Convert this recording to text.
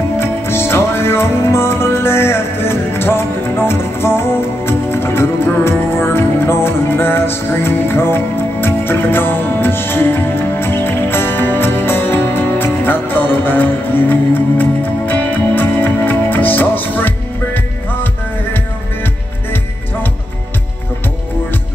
I saw a young mama laughing and talking on the phone. A little girl working on an ice cream cone, dripping on her shoes. And I thought about you. I saw spring break Honda helmet Daytona, the boys.